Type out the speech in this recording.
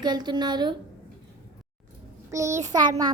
వెళ్తున్నారు? Please sir, మా.